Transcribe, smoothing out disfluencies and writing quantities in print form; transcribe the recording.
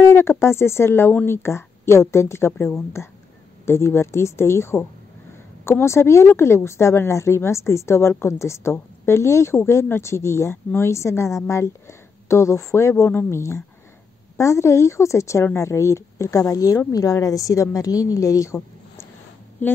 Era capaz de hacer la única y auténtica pregunta. ¿Te divertiste, hijo? Como sabía lo que le gustaban las rimas, Cristóbal contestó: peleé y jugué noche y día, no hice nada mal, todo fue bonomía. Padre e hijo se echaron a reír. El caballero miró agradecido a Merlín y le dijo: Le